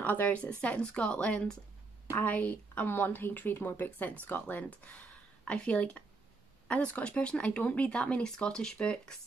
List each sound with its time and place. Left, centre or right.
0.0 s a woman's voice: left